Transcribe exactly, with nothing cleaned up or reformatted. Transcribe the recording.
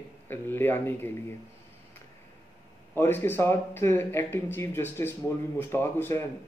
ले आने के लिए। और इसके साथ acting chief justice मौलवी मुश्ताक हुसैन।